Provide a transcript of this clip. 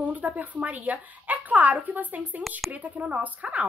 Mundo da perfumaria, é claro que você tem que ser inscrito aqui no nosso canal.